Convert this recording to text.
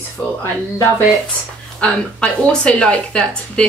I love it. I also like that